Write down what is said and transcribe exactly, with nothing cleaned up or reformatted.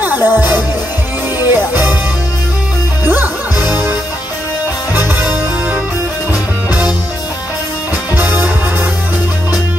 来。